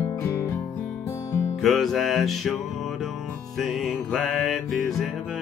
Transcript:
'Cause I sure don't think life is ever